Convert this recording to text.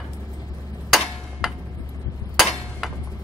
(no speech)